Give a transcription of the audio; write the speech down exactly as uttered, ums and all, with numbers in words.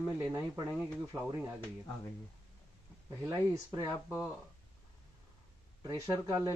में लेना ही पड़ेंगे क्योंकि फ्लावरिंग आ गई है। आ गई है। पहला ही स्प्रे आप प्रेशर का ले।